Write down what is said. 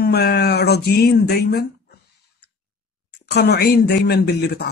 راضيين دايما، قنوعين دايما باللي.